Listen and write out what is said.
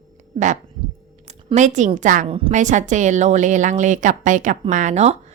แบบ ไม่จริงจัง ไม่ชัดเจนโลเลลังเลกลับไปกลับมาเนาะ